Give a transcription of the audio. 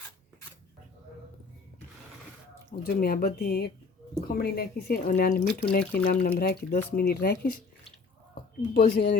જો મેં આ બધી એક ખમણી નાખી છે અને આને મીઠું નાખીને આમ નામ રાખી 10 મિનિટ રાખીશ, પછી એને.